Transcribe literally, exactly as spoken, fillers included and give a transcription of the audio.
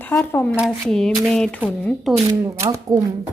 ธาตุลมราศีเมถุน ตุลหรือว่ากุม